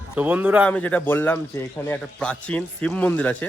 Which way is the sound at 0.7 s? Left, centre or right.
Centre.